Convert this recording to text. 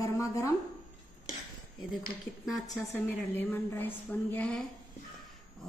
गर्मा गर्म। ये देखो कितना अच्छा सा मेरा लेमन राइस बन गया है।